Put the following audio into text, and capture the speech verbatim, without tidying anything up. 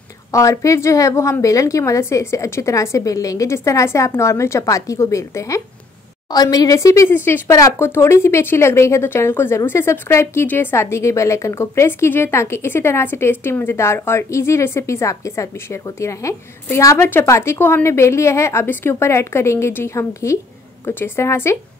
और फिर जो है वो हम बेलन की मदद से इसे अच्छी तरह से बेल लेंगे, जिस तरह से आप नॉर्मल चपाती को बेलते हैं। और मेरी रेसिपी इस स्टेज पर आपको थोड़ी सी भी अच्छी लग रही है तो चैनल को ज़रूर से सब्सक्राइब कीजिए, साथ दी गई बेल आइकन को प्रेस कीजिए ताकि इसी तरह से टेस्टी, मज़ेदार और इजी रेसिपीज़ आपके साथ भी शेयर होती रहें। तो यहाँ पर चपाती को हमने बेल लिया है। अब इसके ऊपर ऐड करेंगे जी हम घी, कुछ इस तरह से।